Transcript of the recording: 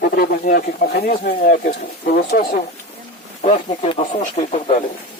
Потрібно ніяких механізмів, ніяких пилососів, техніки, досушки і так далі.